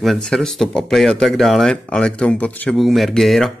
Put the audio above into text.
Sequencer, stop a play a tak dále, ale k tomu potřebuju mergera.